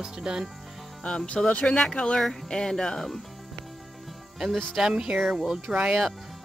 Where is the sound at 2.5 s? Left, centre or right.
Left.